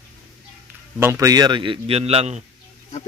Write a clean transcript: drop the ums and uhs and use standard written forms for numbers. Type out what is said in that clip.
Ibang prayer, yun lang.